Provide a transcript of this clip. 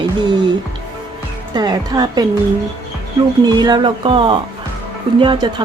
ดี แต่ถ้าเป็น ลูกนี้แล้วเราก็ คุณย่าจะท